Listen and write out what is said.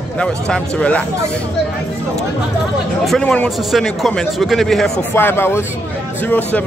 Now it's time to relax. If anyone wants to send in comments, we're going to be here for 5 hours. 07.